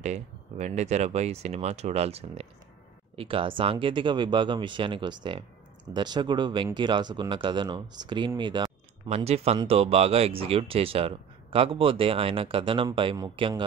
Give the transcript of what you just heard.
వెండి తెరపై ఈ సినిమా చూడాల్సిందే. ఇక సాంకేతిక విభాగం విషయానికి వస్తే దర్శకుడు వెంకీ రాసుకున్న కథను స్క్రీన్ మీద మంచి ఫన్తో బాగా ఎగ్జిక్యూట్ చేశారు. కాకపోతే ఆయన కథనంపై ముఖ్యంగా.